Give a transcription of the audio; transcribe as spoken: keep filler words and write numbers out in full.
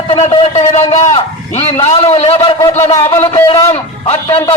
చేస్తున్నటువంటి విధంగా ఈ నాలుగు లేబర్ కోడ్లను అమలు చేయడం అత్యంత.